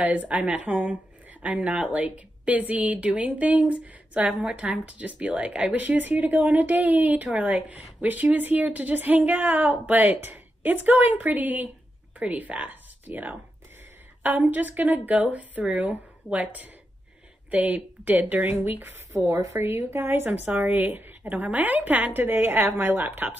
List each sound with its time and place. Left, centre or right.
0.0 s a woman's voice: right
4.4 s a woman's voice: centre
4.6 s speech: right
5.8 s a woman's voice: right
19.8 s a woman's voice: right
20.3 s a woman's voice: right